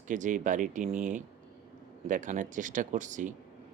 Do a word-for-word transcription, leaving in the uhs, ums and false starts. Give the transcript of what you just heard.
আজকে যেই বাড়িটি নিয়ে দেখানোর চেষ্টা করছি।